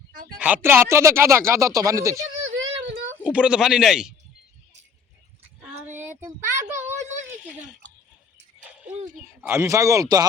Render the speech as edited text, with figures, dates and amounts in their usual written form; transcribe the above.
হাতরা হাতরা তো কাদা কাদা তো পানিতে, উপরে তো পানি নাই। আরে তুমি পাগল, ওই নদীতে যাও। আমি পাগল তো।